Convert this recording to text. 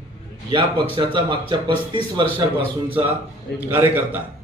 या पक्षाचा मागच्या 35 वर्षापासूनचा कार्यकर्ता.